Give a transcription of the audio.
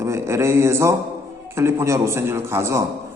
그다음에 LA에서 캘리포니아 로스앤젤레스 가서.